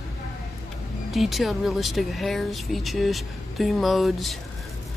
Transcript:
Detailed realistic hairs features, 3 modes.